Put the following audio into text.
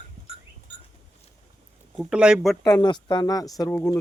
कुठलाही बट्टा नसताना सर्व गुण.